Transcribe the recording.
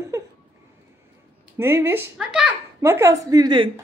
Neymiş? Makas. Makas bildin.